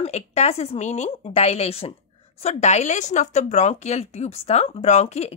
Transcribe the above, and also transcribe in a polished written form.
Ectasis meaning dilation. So dilation of the bronchial tubes தான் bronchi.